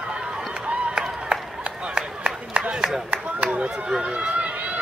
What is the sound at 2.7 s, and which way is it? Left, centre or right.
Speech, centre.